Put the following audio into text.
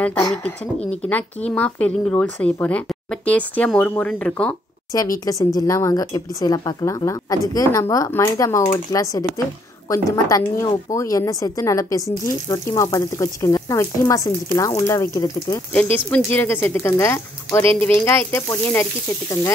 Tamil kitchen. இன்றைக்கி நான் keema ஃபெரிங் role செய்ய போகிறேன். ரொம்ப டேஸ்டியாக மொறு மொறுன்னு இருக்கும். ஈஸியாக வீட்டில் செஞ்சிடலாம். வாங்க எப்படி செய்யலாம் பார்க்கலாம். அதுக்கு நம்ம மைதா மாவு ஒரு கிளாஸ் எடுத்து கொஞ்சமாக தண்ணியும் உப்பும் எண்ணெய் சேர்த்து நல்லா பிசைஞ்சு ரொட்டி மாவு பதத்துக்கு வச்சுக்கோங்க. நம்ம கீமா செஞ்சுக்கலாம். உள்ளே வைக்கிறதுக்கு 2 ஸ்பூன் ஜீரகம் சேர்த்துக்கோங்க. ஒரு 2 வெங்காயத்தை பொடியை நறுக்கி சேர்த்துக்கோங்க.